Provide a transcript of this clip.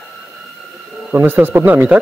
On jest teraz pod nami, tak?